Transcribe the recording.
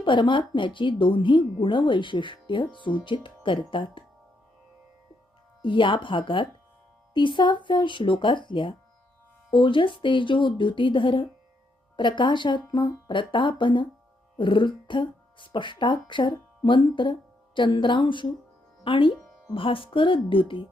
परमात्म्याची दोन्ही गुणवैशिष्ट्य सूचित करतात. या भागात 30व्या श्लोकातल्या ओजस्तेजो द्युतिधर प्रकाशात्मा प्रतापन वृद्ध स्पष्टाक्षर मंत्र चंद्रांशु आणि भास्कर द्युती.